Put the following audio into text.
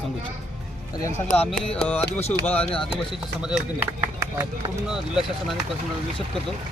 सांगू इच्छितो. तर यांनी सांगितलं, आम्ही आदिवासी विभाग आणि आदिवासी समाजाच्या वतीने पूर्ण जिल्हा शासन आणि प्रशासनाचा निषेध करतो.